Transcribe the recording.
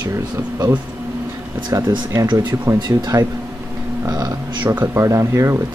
Of both. It's got this Android 2.2 type shortcut bar down here with